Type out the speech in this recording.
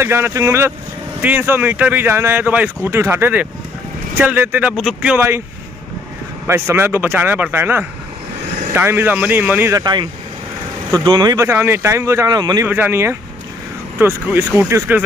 जाना चाहिए, मतलब 300 मीटर भी जाना है तो भाई स्कूटी उठाते थे, चल देते थे। अब क्यों भाई, भाई समय को बचाना पड़ता है ना। Time is a money, money is a time. तो दोनों ही बचाने, टाइम भी बचाना, मनी बचानी है। तो स्कूटी उसके।